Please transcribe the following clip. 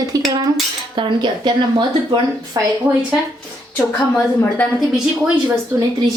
નથી કરવાનું, કારણ કે અત્યારના મધ પણ ફેક હોય છે, ચોખ્ખા મધ મળતા નથી. બીજી કોઈ જ વસ્તુ નહીં. ત્રીજી.